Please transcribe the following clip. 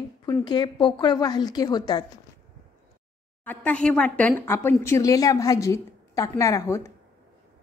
फुनके पोकळ व हलके होतात. आता हे वाटण आपण चिरलेल्या भाजीत टाकणार आहोत.